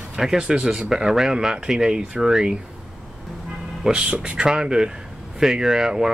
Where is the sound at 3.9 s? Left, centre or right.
Centre.